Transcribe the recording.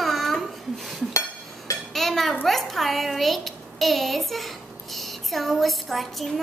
Mom. And my worst part of the week is someone was scratching.